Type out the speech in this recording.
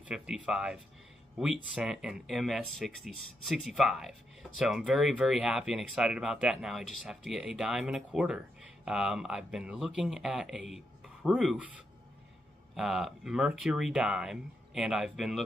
55 wheat cent in MS65. So I'm very, very happy and excited about that. Now I just have to get a dime and a quarter. I've been looking at a proof Mercury dime, and I've been looking